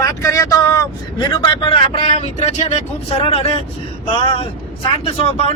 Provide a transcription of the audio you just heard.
વાત કરીએ તો વિનુભાઈ પણ આપણા મિત્ર છે અને ખૂબ સરળ અને શાંત સ્વભાવ.